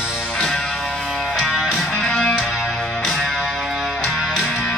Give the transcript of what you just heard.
(no speech)